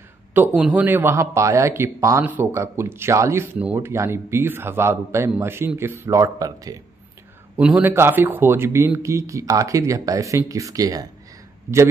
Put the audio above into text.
तो उन्होंने वहां पाया कि 500 का कुल 40 नोट यानी 20,000 रुपये मशीन के स्लॉट पर थे। उन्होंने काफ़ी खोजबीन की कि आखिर यह पैसे किसके हैं। जब